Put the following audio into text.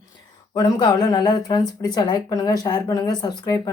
உடம்புக்கு அவ்வளோ நல்லது ஃப்ரெண்ட்ஸ். பிடிச்சா லைக் பண்ணுங்கள், ஷேர் பண்ணுங்கள், சப்ஸ்கிரைப் பண்ணுங்கள்.